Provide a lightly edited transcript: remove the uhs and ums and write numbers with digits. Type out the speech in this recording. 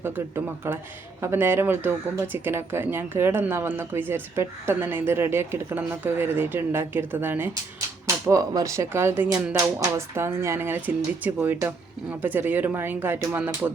കിട്ടും മക്കളെ. അപ്പോൾ നേരം വെളുത്ത് നോക്കുമ്പോൾ ചിക്കനൊക്കെ ഞാൻ കേടന്നാ വന്നൊക്കെ വിചാരിച്ച് പെട്ടെന്ന് തന്നെ ഇത് റെഡിയാക്കി എടുക്കണം എന്നൊക്കെ കരുതിയിട്ട് ഉണ്ടാക്കിയെടുത്തതാണ്. അപ്പോൾ വർഷക്കാലത്ത് ഇനി എന്താവും അവസ്ഥ എന്ന് ഞാനിങ്ങനെ ചിന്തിച്ച് പോയിട്ടോ. അപ്പോൾ ചെറിയൊരു മഴയും കാറ്റും വന്നപ്പോൾ.